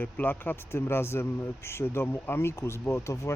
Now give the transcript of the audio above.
Plakat, tym razem przy domu Amicus, bo to właśnie.